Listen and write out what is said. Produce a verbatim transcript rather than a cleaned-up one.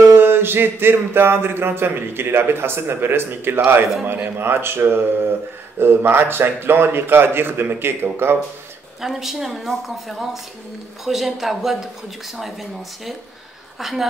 جي ال terme تاع Underground Family، كي العباد حسيتنا بالرسمي كل عائلة، معناها ما عادش ما عادش un clan اللي قاعد يخدم هكاكا وكاو. يعني مشينا من non conférence ال projet نتاع boîte de production événementielle. إحنا.